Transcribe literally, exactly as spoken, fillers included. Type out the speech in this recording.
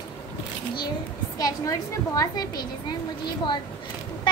ये sketch note, इसमें बहुत सारे पेजेस हैं। मुझे ये बहुत।